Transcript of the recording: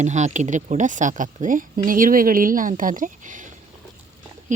ಹಾಕಿದರೆ ಕೂಡ ಸಾಕಾಗ್ತದೆ. ಇರುವೆಗಳಿಲ್ಲ ಅಂತಾದರೆ.